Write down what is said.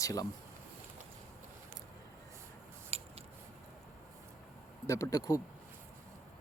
ছিলাম। ব্যাপারটা খুব।